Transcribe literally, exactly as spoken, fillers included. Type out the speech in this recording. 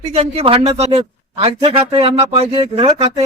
ज्यांची भांडणं चालू आहेत, अर्थ खाते यांना पाहिजे, गृह खाते.